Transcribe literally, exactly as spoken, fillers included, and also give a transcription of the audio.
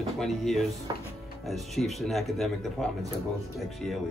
Twenty years as chiefs in academic departments are both ex-Yalies.